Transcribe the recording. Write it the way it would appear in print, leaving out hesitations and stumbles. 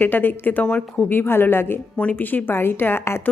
সেটা দেখতে তো আমার খুবই ভালো লাগে। মণিপিসির বাড়িটা এত